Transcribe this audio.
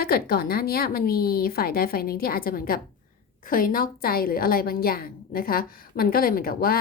ถ้าเกิดก่อนหน้านี้มันมีฝ่ายใดฝ่ายหนึ่งที่อาจจะเหมือนกับ เคยนอกใจหรืออะไรบางอย่างนะคะ มันก็เลยเหมือนกับว่า